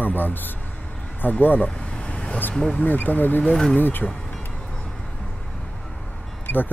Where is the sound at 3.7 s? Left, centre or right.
Left.